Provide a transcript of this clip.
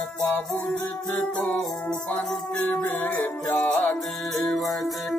पाबूजी थे तो बन के बैठा देव।